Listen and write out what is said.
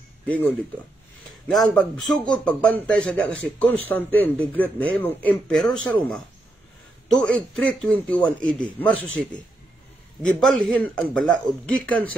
Giingon dito nga ang pagsugod pagbantay sa diya si Constantine the Great nahimong emperor sa Roma tuig 321 AD, Marso City. Gibalhin ang balaod gikan sa